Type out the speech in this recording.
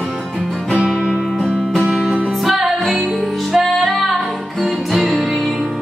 That's what I wish that I could do to you.